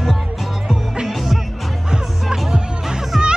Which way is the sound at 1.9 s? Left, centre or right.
Centre.